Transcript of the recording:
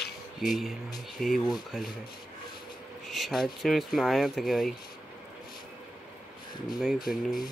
यही है ना, यही वो घर है। शायद से मैं इसमें आया था क्या भाई? नहीं, फिर नहीं।